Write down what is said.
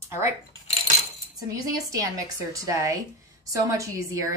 All right, so I'm using a stand mixer today. So much easier.